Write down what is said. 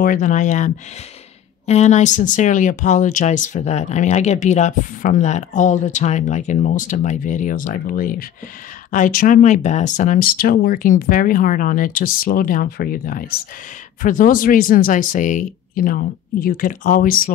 Than I am. And I sincerely apologize for that. I mean, I get beat up from that all the time, like in most of my videos, I believe. I try my best, and I'm still working very hard on it to slow down for you guys. For those reasons, I say, you could always slow.